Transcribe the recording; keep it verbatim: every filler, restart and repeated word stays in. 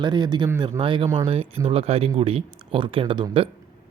വളരെയധികം നിർണായകമാണ് എന്നുള്ള കാര്യം കൂടി ഓർക്കേണ്ടതുണ്ട്.